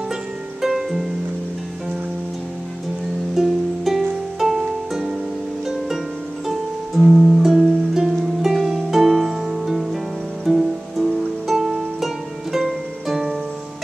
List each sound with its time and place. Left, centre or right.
0.6 s music: centre
3.3 s music: centre
7.0 s music: centre